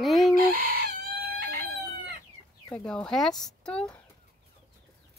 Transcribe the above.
Pegar o resto.